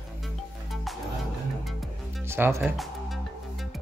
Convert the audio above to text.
साफ है।